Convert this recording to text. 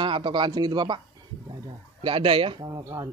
Atau kelanceng itu Bapak? Nggak ada. Nggak ada ya? Kalau